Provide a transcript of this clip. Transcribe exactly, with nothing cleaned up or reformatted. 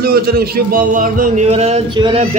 O'tiring shu bolalarni, nevaralarni, chevaralarni.